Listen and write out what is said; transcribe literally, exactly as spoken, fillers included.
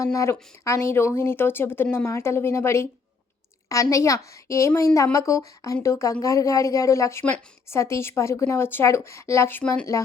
అన్నారు అని రోహిణితో చెబుతున్న మాటలు వినబడి, అన్నయ్య ఏమైంది అమ్మకు అంటూ కంగారుగా అడిగాడు లక్ష్మణ్. సతీష్ పరుగున వచ్చాడు. లక్ష్మణ్.